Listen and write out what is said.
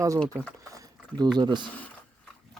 Показувати. Йду зараз.